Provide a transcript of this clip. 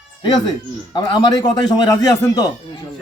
ঠিক আছে? আবার আমার এই কথাই সবাই রাজি আছেন তো?